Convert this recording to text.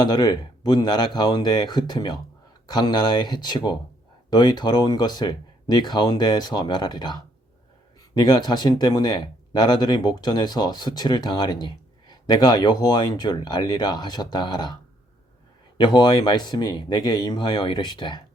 너를 뭇 나라 가운데에 흩으며 각 나라에 해치고 너희 더러운 것을 네 가운데에서 멸하리라. 네가 자신 때문에 나라들의 목전에서 수치를 당하리니 내가 여호와인 줄 알리라 하셨다 하라. 여호와의 말씀이 내게 임하여 이르시되.